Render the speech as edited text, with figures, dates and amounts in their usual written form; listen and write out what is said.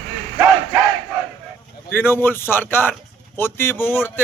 তৃণমূল সরকার প্রতি মুহূর্তে।